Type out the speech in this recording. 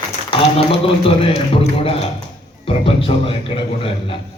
ఆ నమ్మకంతోనే ఎప్పుడు కూడా ప్రపంచంలో ఎక్కడ కూడా వెళ్ళా.